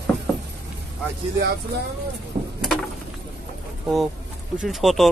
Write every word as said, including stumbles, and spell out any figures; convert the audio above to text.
Ha, kelyapsizlarmi? Xo'p, uchinchi qator.